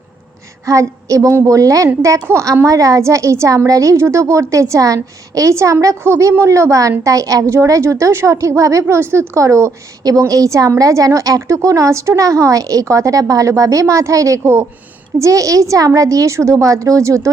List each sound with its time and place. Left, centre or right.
0.7 s a woman's voice: right
10.0 s a woman's voice: right